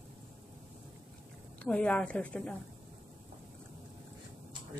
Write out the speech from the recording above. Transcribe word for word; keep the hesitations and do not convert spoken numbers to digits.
Wait, yeah, I taste it now.